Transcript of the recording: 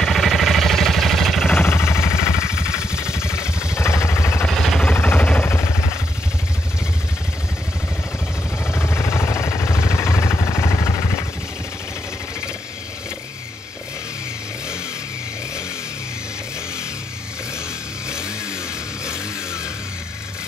(no speech)